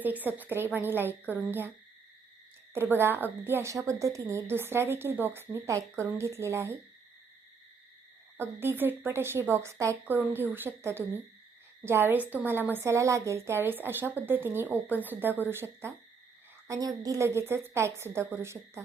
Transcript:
एक सबस्क्राईब आणि लाईक करून घ्या. तर बघा, अगदी अशा पद्धतीने दुसरा देखील बॉक्स मी पॅक करून घेतलेला आहे. अगदी झटपट असे बॉक्स पॅक करून घेऊ शकता तुम्ही. ज्यावेळेस तुम्हाला मसाला लागेल त्यावेळेस अशा पद्धतीने ओपनसुद्धा करू शकता आणि अगदी लगेचच पॅकसुद्धा करू शकता.